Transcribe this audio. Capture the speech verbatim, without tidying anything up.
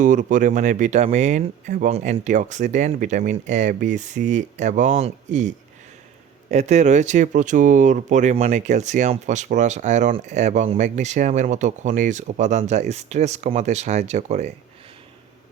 প্রচুর পরিমাণে ভিটামিন এবং antioxidant, vitamin A, B, C এবং ই। এতে রয়েছে প্রচুর পরিমাণে calcium, phosphorus, iron এবং ম্যাগনেসিয়ামের মতো খনিজ উপাদান, যা স্ট্রেস কমাতে সাহায্য করে।